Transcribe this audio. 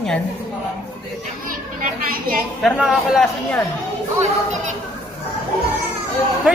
Yan. Pero nakakalason yan. Oo, tinik.